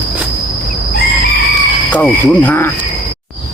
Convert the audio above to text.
905